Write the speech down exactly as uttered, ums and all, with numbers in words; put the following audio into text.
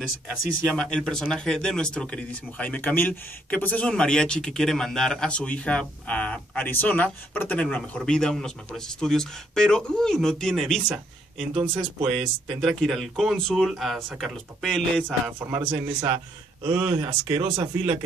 Así se llama el personaje de nuestro queridísimo Jaime Camil, que pues es un mariachi que quiere mandar a su hija a Arizona para tener una mejor vida, unos mejores estudios, pero uy, no tiene visa. Entonces, pues tendrá que ir al cónsul a sacar los papeles, a formarse en esa uh, asquerosa fila que